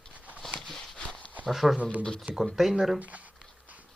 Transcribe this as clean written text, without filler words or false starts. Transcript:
А що ж нам дадуть ці контейнери?